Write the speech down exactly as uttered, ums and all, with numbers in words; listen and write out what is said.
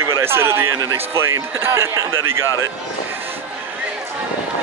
What I said at the end and explained Oh, yeah. that he got it.